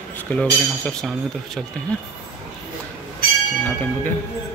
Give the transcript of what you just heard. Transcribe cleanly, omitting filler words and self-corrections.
उसके अलावा अगर यहाँ से आप सामने की तरफ चलते हैं तो यहाँ पे हम लोग।